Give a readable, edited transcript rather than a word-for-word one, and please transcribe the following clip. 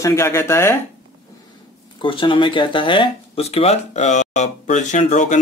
क्या कहता है, क्वेश्चन हमें कहता है उसके बाद प्रोजेक्शन ड्रॉ करना।